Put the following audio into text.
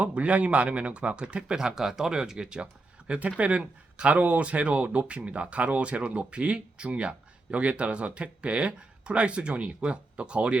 물량이 많으면 그만큼 택배 단가가 떨어지겠죠. 그래서 택배는 가로, 세로, 높이입니다. 가로, 세로, 높이, 중량. 여기에 따라서 택배 price zone이 있고요. 또 거리에